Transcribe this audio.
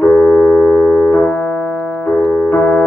(no speech)